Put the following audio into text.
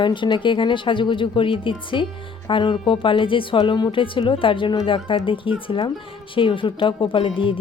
সোনাকে এখানে সাজুগুজু করিয়ে দিচ্ছি। আর ওর কপালে যে সলম উঠেছিল তার জন্য ডাক্তার দেখিয়েছিলাম, সেই ওষুধটাও কপালে দিয়ে।